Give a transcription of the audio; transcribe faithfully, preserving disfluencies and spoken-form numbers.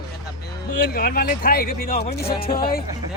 มือนก่อนมาเล่นไทยอีกด้วยพี่น้องไม่มีชดเชย